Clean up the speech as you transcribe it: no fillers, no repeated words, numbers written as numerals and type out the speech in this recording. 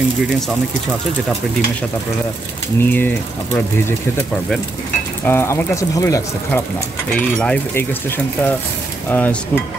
Ingredients অনেক কিছু আছে যেটা আপনি ডিমের সাথে আপনারা নিয়ে আপনারা ভেজে খেতে পারবেন। আমার কাছে ভালোই লাগছে, খারাপ না। এই লাইভ এগ স্টেশনটা is good.